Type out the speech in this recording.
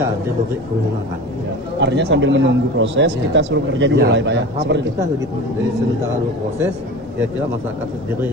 Diberi kewenangan. Artinya sambil menunggu proses, kita suruh kerja dulu lah ya Pak ya. Seperti kita begitu. Jadi sementara dulu proses, kira-kira masyarakat diberi.